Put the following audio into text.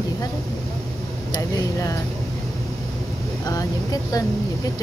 Gì hết á. Tại vì là những cái tin, những cái.